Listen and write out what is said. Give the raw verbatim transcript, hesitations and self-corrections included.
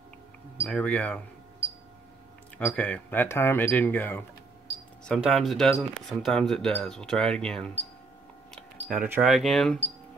There we go. Okay, that time it didn't go. Sometimes it doesn't, sometimes it does. We'll try it again. Now to try again,